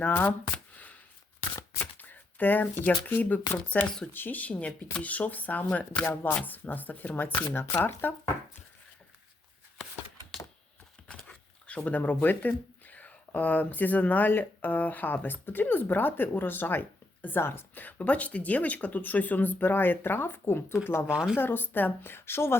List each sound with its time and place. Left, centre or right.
0.1 s shuffling cards: left
1.8 s a sound: left
3.1 s speech: left
3.8 s speech: centre
4.1 s a woman's voice: left
4.5 s speech: centre
6.3 s a woman's voice: left
11.1 s a woman's voice: centre; by 21.1 s left
21.1 s speech: centre
21.3 s a woman's voice: left